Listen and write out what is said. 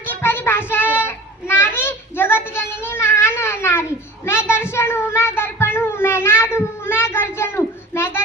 की परिभाषा है, नारी जगत जननी महान है नारी। मैं दर्शन हूँ, मैं दर्पण हूँ, मैं नाद हूँ, मैं गर्जन हूँ, मैं।